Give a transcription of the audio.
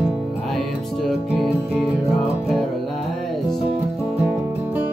I am stuck in here all paralyzed.